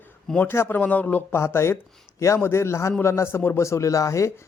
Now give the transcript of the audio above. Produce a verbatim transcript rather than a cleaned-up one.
मोठ्या प्रमाणावर लोक पाहत आहेत. यामध्ये लहान मुलांना समोर बसवलेलं आहे.